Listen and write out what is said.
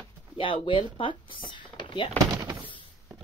Yeah, well packed. Yeah.